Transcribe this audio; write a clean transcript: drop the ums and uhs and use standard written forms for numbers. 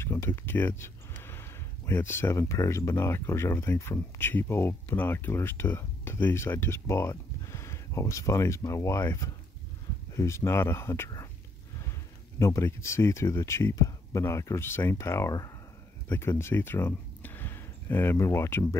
Ago and took the kids. We had 7 pairs of binoculars, everything from cheap old binoculars to these I just bought. What was funny is my wife, who's not a hunter, nobody could see through the cheap binoculars, the same power. They couldn't see through them. And we were watching